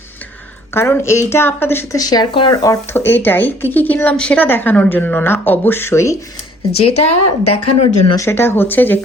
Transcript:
কারণ এইটা আপনাদের সাথে শেয়ার করার অর্থ এইটাই, কি কি কিনলাম সেটা দেখানোর জন্য না, অবশ্যই যেটা দেখানোর জন্য সেটা হচ্ছে যে।